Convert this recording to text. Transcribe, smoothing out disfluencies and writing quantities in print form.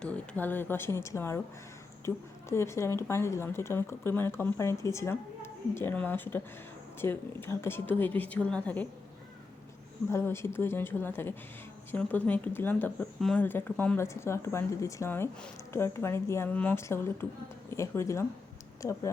তো একটু ভালোভাবে কষিয়ে নিচ্ছিলাম আরও একটু। তো এর আমি একটু পানি দিলাম। তো এটা আমি পরিমাণে কম পানি দিয়েছিলাম, যেন মাংসটা হচ্ছে হালকা সিদ্ধ হয়ে বেশি ঝোল না থাকে, ভালোভাবে সিদ্ধ হয়ে যেন ঝোল না থাকে, সেজন্য প্রথমে একটু দিলাম। তারপর মনে হলো যে একটু কম লাগছে, তো একটু পানি দিয়ে দিয়েছিলাম আমি। তো একটু পানি দিয়ে আমি মশলাগুলো একটু ইয়ে করে দিলাম। তারপরে।